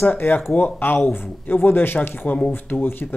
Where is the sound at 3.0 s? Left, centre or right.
Left.